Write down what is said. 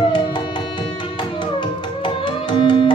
(no speech)